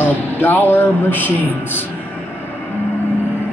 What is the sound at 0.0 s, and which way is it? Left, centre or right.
A man's voice, left.